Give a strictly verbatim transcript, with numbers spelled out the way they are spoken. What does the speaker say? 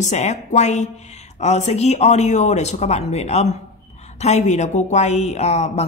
Sẽ quay, uh, sẽ ghi audio để cho các bạn luyện âm thay vì là cô quay uh, bằng.